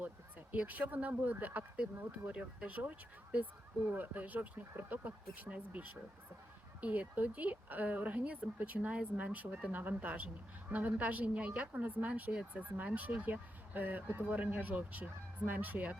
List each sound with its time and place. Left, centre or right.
0.5 s a woman's voice: right
2.3 s a woman's voice: centre
3.9 s a woman's voice: right
6.8 s a woman's voice: right